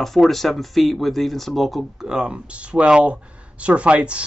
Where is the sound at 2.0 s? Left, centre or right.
Centre.